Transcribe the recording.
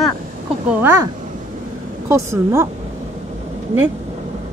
ここはコスモね。